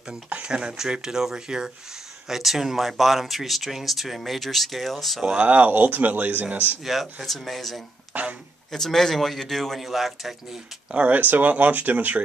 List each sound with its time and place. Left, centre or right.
0.3 s speech: centre
5.4 s speech: right
6.8 s speech: centre
8.1 s a sound: right
8.7 s speech: centre
11.0 s speech: right